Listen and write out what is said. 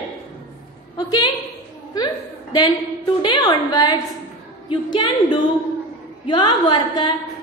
Okay? Then today onwards, you can do your work.